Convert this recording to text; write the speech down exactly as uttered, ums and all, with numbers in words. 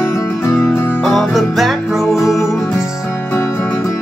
On the back roads.